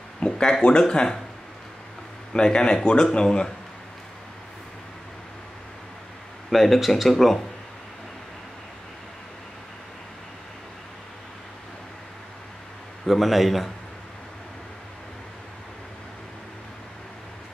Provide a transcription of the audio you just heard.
Một cái của Đức ha. Đây cái này của Đức nè mọi người. Đây Đức sản xuất luôn. Germany nè.